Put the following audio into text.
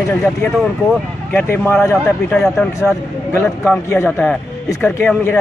चल जाती है तो उनको कहते मारा जाता है, पीटा जाता है, उनके साथ गलत काम किया जाता है। इस करके हम ये।